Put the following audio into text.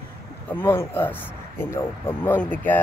Among us, you know, among the guys.